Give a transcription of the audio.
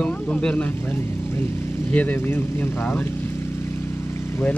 Don Berna. Huele, huele. Hiede bien, bien raro. Huele.